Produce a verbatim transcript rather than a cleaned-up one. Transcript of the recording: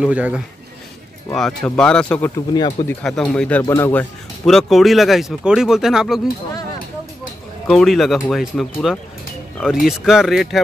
हो जाएगा। वाह अच्छा, बारह सौ का टुकनी आपको दिखाता हूँ मैं। इधर बना हुआ है पूरा, कौड़ी लगा है इसमें। कौड़ी बोलते हैं ना आप लोग भी, कौड़ी लगा हुआ है इसमें पूरा। और इसका रेट है।